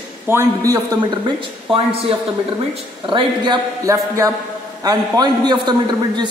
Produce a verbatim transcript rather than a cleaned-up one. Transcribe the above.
Point B of the meter bridge, point C of the meter bridge, right gap, left gap, and point B of the meter bridge is.